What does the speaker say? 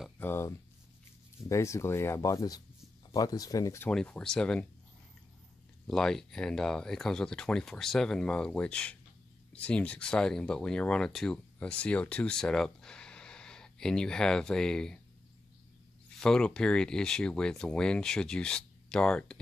Basically, I bought this Fenix 24/7 light, and it comes with a 24/7 mode, which seems exciting, but when you run a CO2 setup and you have a photoperiod issue with when should you start